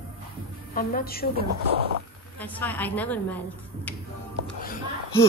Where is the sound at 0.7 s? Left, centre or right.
Left.